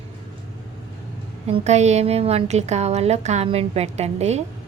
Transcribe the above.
ఇంకా ఏమేమి వంటలు కావాలో కామెంట్ పెట్టండి.